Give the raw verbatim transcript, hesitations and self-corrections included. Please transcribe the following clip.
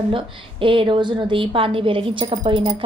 ఏ రోజును దీపాన్ని వెలిగించకపోయినా.